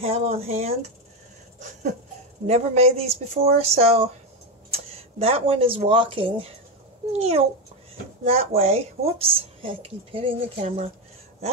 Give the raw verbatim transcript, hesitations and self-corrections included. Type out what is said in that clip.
Have on hand. Never made these before, so that one is walking that way. Whoops, I keep hitting the camera.